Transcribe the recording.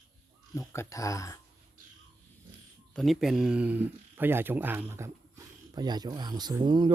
นกกระทา ตัวนี้เป็นพญาจงอางนะครับ พญาจงอางสูง